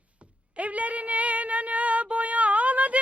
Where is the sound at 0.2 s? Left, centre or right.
Right.